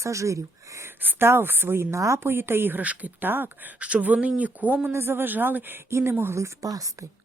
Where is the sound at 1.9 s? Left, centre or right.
Right.